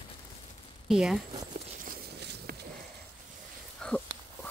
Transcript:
Here.